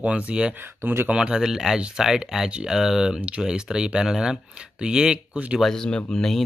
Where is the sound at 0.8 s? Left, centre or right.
Right.